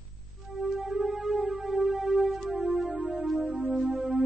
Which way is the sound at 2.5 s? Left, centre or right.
Right.